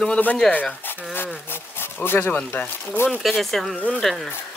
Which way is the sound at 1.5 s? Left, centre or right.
Left.